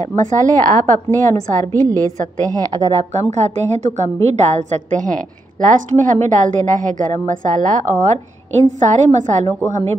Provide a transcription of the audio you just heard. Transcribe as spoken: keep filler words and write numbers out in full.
मसाले आप अपने अनुसार भी ले सकते हैं, अगर आप कम खाते हैं तो कम भी डाल सकते हैं। लास्ट में हमें डाल देना है गरम मसाला और इन सारे मसालों को हमें।